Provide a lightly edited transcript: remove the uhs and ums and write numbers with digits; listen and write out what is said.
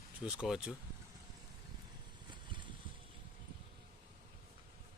చూసుకోవచ్చు.